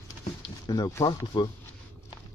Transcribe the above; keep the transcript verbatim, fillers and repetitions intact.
In the Apocrypha,